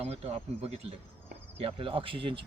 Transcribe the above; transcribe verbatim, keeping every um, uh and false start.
त्यामुळे तो आपण बघितलं की आपल्याला ऑक्सिजनची.